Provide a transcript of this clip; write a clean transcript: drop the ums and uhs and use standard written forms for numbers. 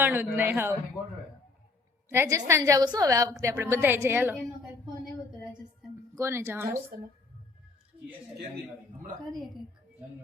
જ નહીં હાવ. રાજસ્થાન જાવું શું હવે આ વખતે આપણે બધાય જઈએ. હાલો. એનો કઈ ફોન આવ્યો તો રાજસ્થાન. કોને જવાનું? કરીએ કંઈક.